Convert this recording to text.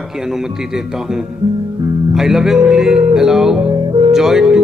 की अनुमति देता हूँ। I lovingly allow joy to